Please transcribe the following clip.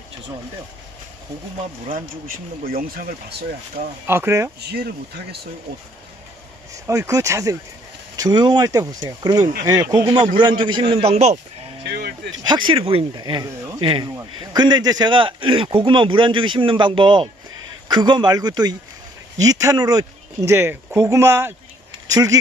죄송한데요. 고구마 물 안 주고 심는 거 영상을 봤어요, 아까. 아, 그래요? 이해를 못 하겠어요. 그 자세 조용할 때 보세요. 그러면 예, 고구마 물 안 주고 심는 방법 확실히 보입니다. 예. 그래요? 예. 조용할 때? 근데 이제 제가 고구마 물 안 주고 심는 방법 그거 말고 또 2탄으로 이제 고구마 줄기.